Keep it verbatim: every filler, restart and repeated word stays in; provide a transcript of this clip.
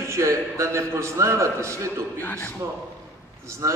Će da ne poznavate Sveto pismo.